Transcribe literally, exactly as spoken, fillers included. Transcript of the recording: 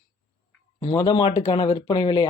மொத மாட்டுக்கான விற்பனை விலை.